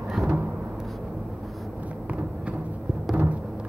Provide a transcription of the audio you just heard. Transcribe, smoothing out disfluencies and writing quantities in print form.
(no speech)